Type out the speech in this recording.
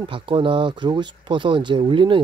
받거나 그러고 싶어서 이제 올리는.